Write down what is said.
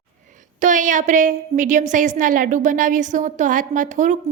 તો અહીંયા આપણે મીડિયમ સાઇઝના લાડુ બનાવીશું, તો હાથમાં થોડુંક.